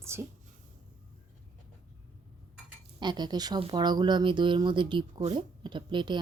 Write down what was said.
এক একে সব বড়াগুলো আমি দইয়ের মধ্যে ডিপ করে একটা প্লেটে।